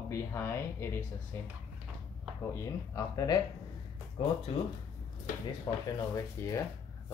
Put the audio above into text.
Behind it is the same. Go in. After that, go to this portion over here.